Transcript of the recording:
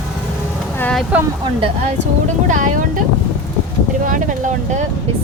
ഇപ്പം ഉണ്ട്. ചൂടും കൂടെ ആയതുകൊണ്ട് ഒരുപാട് വെള്ളമുണ്ട്.